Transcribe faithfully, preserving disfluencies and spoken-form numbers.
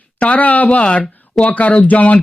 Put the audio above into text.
তারা আবার ওয়াকারুজ্জামান।